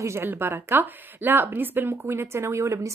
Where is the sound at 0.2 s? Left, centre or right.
Right.